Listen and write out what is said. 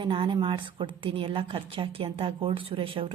ನಾನೇ ಮಾಡಿಸ್ಕೊಡ್ತೀನಿ, ಎಲ್ಲ ಖರ್ಚಾಕಿ ಅಂತ ಗೋಲ್ಡ್ ಸುರೇಶ್ ಅವರು.